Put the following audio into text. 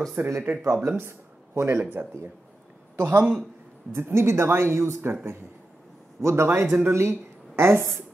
उससे related problems होने लग जाती है। तो हम जितनी भी दवाएं यूज करते हैं वो दवाएं जनरली एस।